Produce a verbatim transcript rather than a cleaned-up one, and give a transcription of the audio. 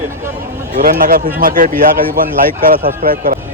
उरण नाका fish market या कधी पण. लाईक करा, सबस्क्राईब करा.